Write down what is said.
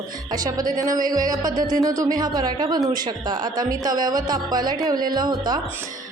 अशा पद्धतीनं वेगवेगळ्या पद्धतीनं तुम्ही हा पराठा बनवू शकता. आता मी तव्यावर तापवायला ठेवलेला होता.